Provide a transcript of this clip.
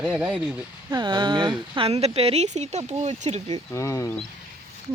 நிறைய காய் இருக்குது. அருமையாக இருக்குது. அந்த பெரிய சீத்தா பூ வச்சிருக்கு. ம்.